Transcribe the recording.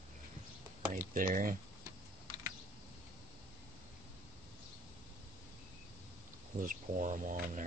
Right there. We'll just pour them on there.